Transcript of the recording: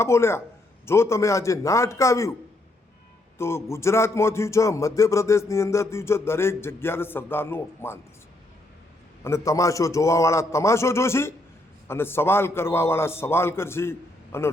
બોલ્યા, જો તમે આજે ના અટકાવ્યું તો ગુજરાતમાં થયું છે, મધ્યપ્રદેશની અંદર થયું છે, દરેક જગ્યાએ સરદારનું અપમાન થશે. અને તમાશો જોવાવાળા તમાશો જોશી અને સવાલ કરવાવાળા સવાલ કરશી અને.